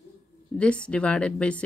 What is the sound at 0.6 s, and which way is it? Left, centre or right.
Speech, centre.